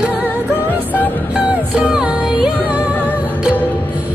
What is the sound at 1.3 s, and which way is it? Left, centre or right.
Music, centre.